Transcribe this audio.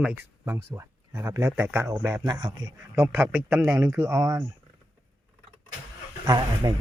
มาอีกบางส่วนนะครับ แล้วแต่การออกแบบนะโอเคลองผลักไปอีกตำแหน่งหนึ่งคือ on ไม่